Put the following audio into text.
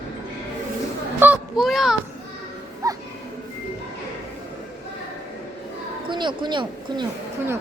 어, 뭐야? 근육, 근육, 근육, 근육.